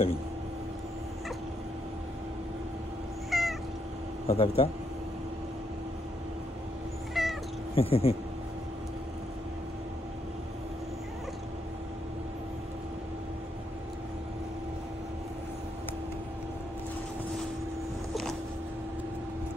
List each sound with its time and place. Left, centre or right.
3.3 s cat: centre
4.3 s speech: left
7.2 s cat: centre
7.7 s speech: left